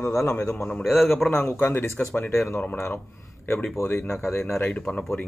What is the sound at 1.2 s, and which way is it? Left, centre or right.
Speech, centre.